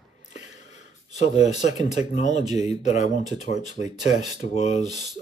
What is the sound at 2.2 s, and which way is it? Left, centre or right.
Speech, left.